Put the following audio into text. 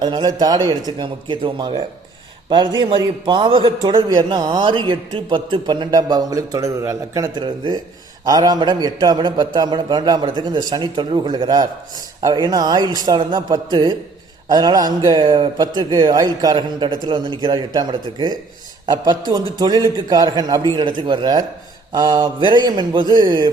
அதனால் தாடை எடுத்துக்க முக்கியத்துவமாக. அதே மாதிரி பாவக தொடர்பு யாருன்னா 6, 8, 10, 12ஆம் பாவங்களுக்கு தொடர்பு. லக்கணத்திலிருந்து 6ஆம் இடம், 8ஆம் இடம், 10ஆம் இடம், 12ஆம் இடத்துக்கு இந்த சனி தொடர்பு கொள்கிறார். ஏன்னா ஆயுள் ஸ்தானம் தான் 10. அதனால் அங்கே 10க்கு ஆயுள் காரகன்ற இடத்துல வந்து நிற்கிறார். 8ஆம் இடத்துக்கு 10 வந்து தொழிலுக்கு காரகன் அப்படிங்கிற இடத்துக்கு வர்றார். விரயம் என்பது